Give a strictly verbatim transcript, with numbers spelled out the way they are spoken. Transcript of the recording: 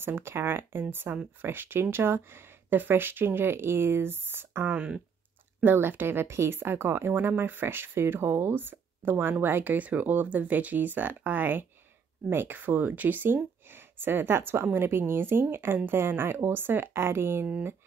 Some carrot and some fresh ginger. The fresh ginger is um, the leftover piece I got in one of my fresh food hauls, the one where I go through all of the veggies that I make for juicing. So that's what I'm gonna be using. And then I also add in